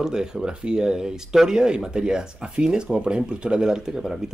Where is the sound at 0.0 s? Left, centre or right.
Centre.